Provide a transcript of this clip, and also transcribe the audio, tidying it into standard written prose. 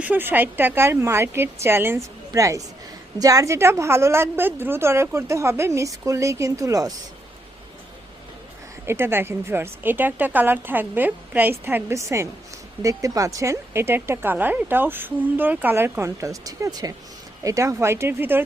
260 টাকার market challenge price. যার যেটা ভালো লাগবে দ্রুত অর্ডার করতে হবে, মিস করলেই কিন্তু লস। এটা দেখেন ভিউয়ার্স, এটা একটা কালার থাকবে, প্রাইস থাকবে সেম। দেখতে পাচ্ছেন এটা একটা কালার, এটাও সুন্দর কালার কন্ট্রাস্ট, ঠিক আছে? এটা হোয়াইটের ভিতরে।